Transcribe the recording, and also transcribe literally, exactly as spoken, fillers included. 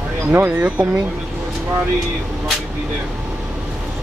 No, ya yo comí. Everybody, everybody be there.